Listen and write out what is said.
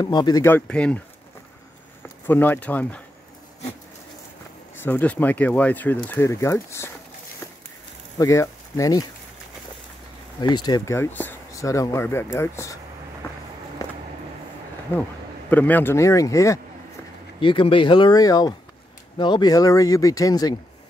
It might be the goat pen for nighttime. So we'll just make our way through this herd of goats. Look out, Nanny. I used to have goats, so don't worry about goats. Oh, bit of mountaineering here. You can be Hillary, I'll be Hillary, you be Tenzing.